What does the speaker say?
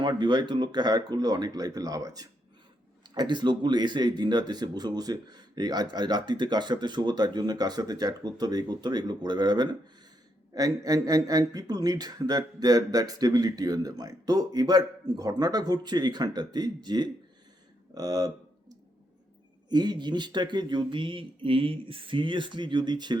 আমার বিবাহিত লোককে হায়ার করলে অনেক লাইফে লাভ আছে। অ্যাটলিস্ট লোকগুলো এসে এই দিনরাত এসে বসে বসে এই আজ আজ রাত্রিতে কার সাথে শোবো, তার জন্য কার সাথে চ্যাট করতে হবে, এই করতে হবে, এগুলো করে বেড়াবে না। And people need that stability on the mind. তো এবার ঘটনাটা ঘটছে এইখানটাতেই যে এই জিনিসটাকে যদি এই সিরিয়াসলি যদি ছেলে।